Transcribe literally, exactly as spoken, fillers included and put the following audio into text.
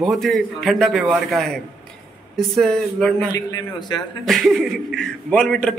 बहुत ही ठंडा व्यवहार का है, इससे लड़ना लिखने में होशियार है। Ball metre.